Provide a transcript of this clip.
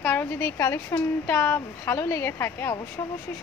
কারো যদি এই কালেকশনটা ভালো লেগে থাকে অবশ্যই অবশ্যই।